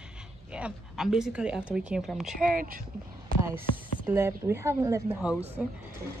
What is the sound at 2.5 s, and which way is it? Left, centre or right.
Speech, right.